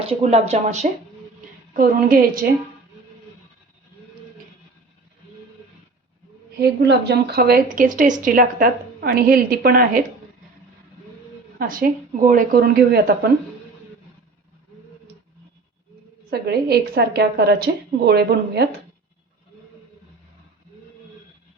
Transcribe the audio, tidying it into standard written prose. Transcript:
गुलाबजाम असे करून घ्यायचे. हे गुलाबजाम खव्या इतकेच टेस्टी लागतात आणि हेल्दी पण आहेत. असे गोळे करून घेऊयात आपण. सगळे एकसारख्या आकाराचे गोळे बनवूयात.